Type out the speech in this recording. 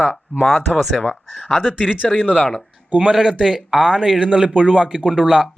മാധവ സേവ. അത് തിരിച്ചറിയുന്നതാണ് കുമരകത്തെ ആന എഴുന്നള്ളിപ്പ് ഒഴിവാക്കിക്കൊണ്ടുള്ള.